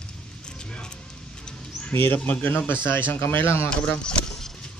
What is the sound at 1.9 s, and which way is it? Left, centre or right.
Speech, left.